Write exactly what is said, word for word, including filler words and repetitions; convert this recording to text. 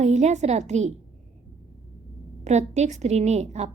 पहिल्याच रात्री प्रत्येक स्त्रीने.